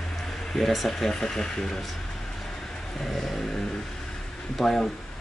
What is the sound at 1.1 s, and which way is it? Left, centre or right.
Speech, centre.